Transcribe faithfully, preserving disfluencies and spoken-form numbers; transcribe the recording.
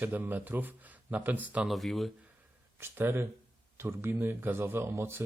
Siedem metrów. Napęd stanowiły cztery turbiny gazowe o mocy.